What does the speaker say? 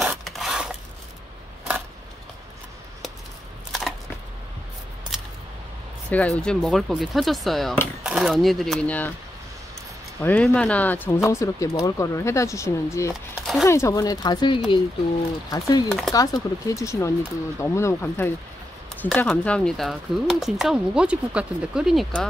제가 요즘 먹을 복이 터졌어요. 우리 언니들이 그냥 얼마나 정성스럽게 먹을 거를 해다 주시는지. 세상에 저번에 다슬기 까서 그렇게 해주신 언니도 너무너무 감사합니다. 진짜 감사합니다. 그 진짜 우거지국 같은데 끓이니까.